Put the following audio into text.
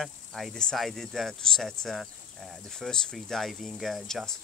I decided to set the first free diving just